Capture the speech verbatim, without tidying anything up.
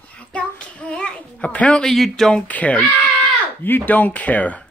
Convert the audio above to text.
I don't care anymore. Apparently you don't care. Ow! You don't care.